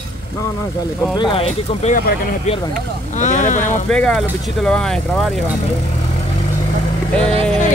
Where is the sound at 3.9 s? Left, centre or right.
Centre.